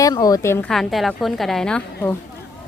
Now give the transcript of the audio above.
มโอเต็มคันแต่ละคนก็ได้เนาะโอ้